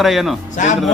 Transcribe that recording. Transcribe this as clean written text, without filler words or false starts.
ಏನು?